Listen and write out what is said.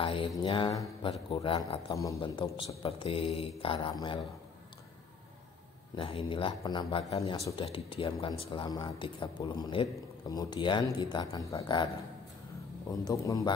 Airnya berkurang atau membentuk seperti karamel. Nah, inilah penampakan yang sudah didiamkan selama 30 menit. Kemudian kita akan bakar. Untuk